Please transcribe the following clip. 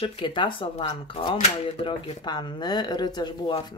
Szybkie tasowanko, moje drogie panny, rycerz buław.